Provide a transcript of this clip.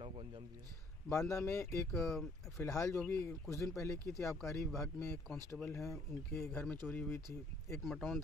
को अंजाम दिया? बांदा में एक फ़िलहाल जो भी कुछ दिन पहले की थी, आबकारी विभाग में एक कांस्टेबल हैं, उनके घर में चोरी हुई थी। एक मटौन।